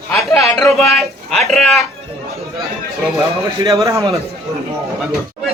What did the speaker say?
18, 18 रुपये, 18. चिड्या बरं आम्हाला.